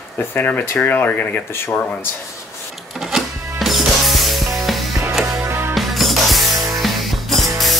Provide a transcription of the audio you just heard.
The thinner material, or you're going to get the short ones.